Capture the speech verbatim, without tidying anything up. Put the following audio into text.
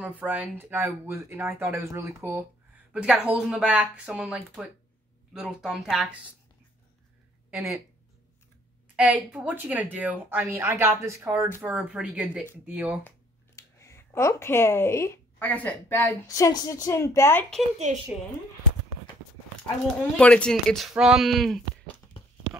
A friend, and I was and I thought it was really cool. But it's got holes in the back. Someone like put little thumbtacks in it. Hey, but what you gonna do? I mean, I got this card for a pretty good deal. Okay. Like I said, bad. Since it's in bad condition, I will only. But it's in. It's from.